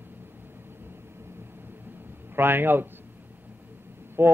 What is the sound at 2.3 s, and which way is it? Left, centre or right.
Speech, right.